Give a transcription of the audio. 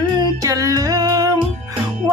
จะลืม